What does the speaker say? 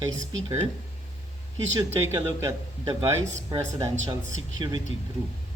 Kay Speaker, he should take a look at the Vice Presidential Security Group.